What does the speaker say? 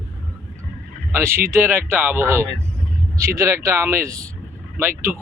মানে শীতের একটা আবহ, শীতের একটা আমেজ, বা একটু।